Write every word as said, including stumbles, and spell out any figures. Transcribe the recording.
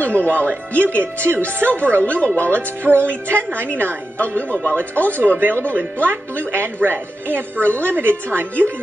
Aluma Wallet. You get two silver Aluma Wallets for only ten ninety-nine. Aluma Wallets also available in black, blue, and red. And for a limited time, you can